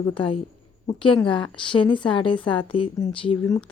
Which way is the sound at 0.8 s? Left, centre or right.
Centre.